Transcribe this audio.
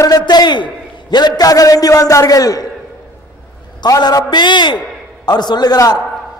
வருடத்தை எதற்காக வேண்டி வாழ்ந்தார்கள்? கால ரப்பி, அவர் சொல்லுகிறார்,